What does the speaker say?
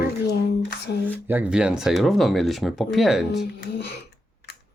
Więcej. Jak więcej? Równo mieliśmy po 5.